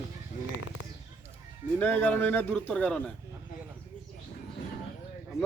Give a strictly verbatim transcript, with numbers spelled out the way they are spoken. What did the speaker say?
নির্ণয়ের কারণে না দূরত্বের কারণে।